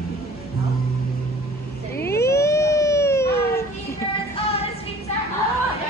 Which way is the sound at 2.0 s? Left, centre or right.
Centre.